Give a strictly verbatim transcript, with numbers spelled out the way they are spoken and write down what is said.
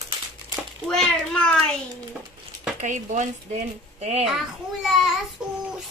Where mine? Kay Bons din, ten. Ako la.